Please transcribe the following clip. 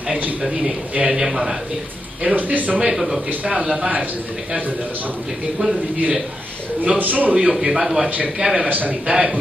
Ai cittadini e agli ammalati. È lo stesso metodo che sta alla base delle case della salute, che è quello di dire: non sono io che vado a cercare la sanità e poi